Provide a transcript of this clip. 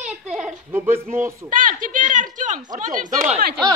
Но без носу. Так, теперь Артем. Смотрим все давай. Внимательно.